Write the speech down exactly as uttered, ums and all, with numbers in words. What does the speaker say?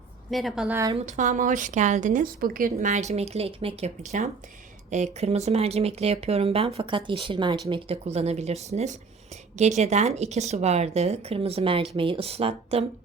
Merhabalar, mutfağıma hoş geldiniz. Bugün mercimekli ekmek yapacağım. Ee, kırmızı mercimekle yapıyorum ben, fakat yeşil mercimek de kullanabilirsiniz. Geceden iki su bardağı kırmızı mercimeği ıslattım.